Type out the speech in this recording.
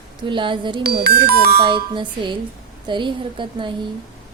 तुला जरी मधुर बोलता येत नसेल तरी हरकत नाही.